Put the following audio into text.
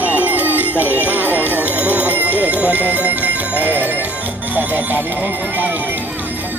ໄດ້ມາອອກມາເອົາເກີດເພິ່ນ ແຕ່ຕອນນີ້ຄົງໄປ.